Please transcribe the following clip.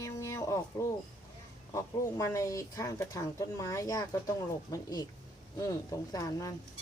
แง้วออกลูก ออกลูกมาในข้างกระถางต้นไม้ย่าก็ต้องหลบมันอีก สงสารมัน